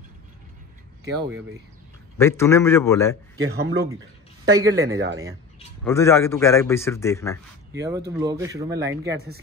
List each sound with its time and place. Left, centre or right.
2.1 s a man's voice: centre
3.4 s speech: right
4.5 s speech: centre
5.9 s a man's voice: centre
7.7 s speech: centre